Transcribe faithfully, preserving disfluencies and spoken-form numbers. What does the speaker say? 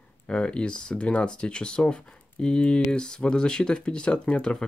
э, из двенадцати часов. И с водозащитой в пятьдесят метров.